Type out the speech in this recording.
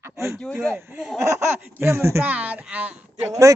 Ôi, chui. Chia mình ra. Ê.